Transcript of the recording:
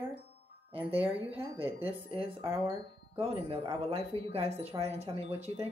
And there you have it. This is our golden milk. I would like for you guys to try and tell me what you think.